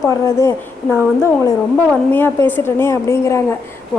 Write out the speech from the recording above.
படுறது, நான் வந்து உங்களை ரொம்ப வன்மையாக பேசிட்டேனே அப்படிங்கிறாங்க.